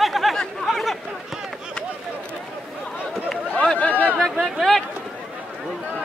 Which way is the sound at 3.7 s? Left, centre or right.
Left.